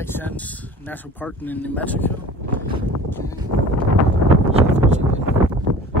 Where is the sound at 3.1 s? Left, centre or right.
Centre.